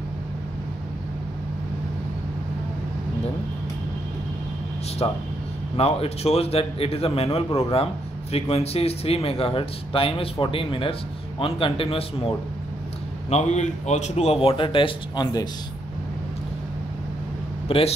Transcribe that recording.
And then start. Now it shows that it is a manual program. Frequency is 3 megahertz, time is 14 minutes on continuous mode. Now we will also do a water test on this. Press.